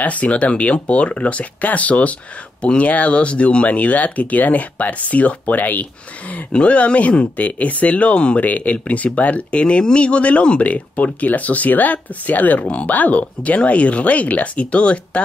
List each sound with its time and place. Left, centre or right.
0.0 s speech: left
6.5 s speech: left
8.5 s speech: left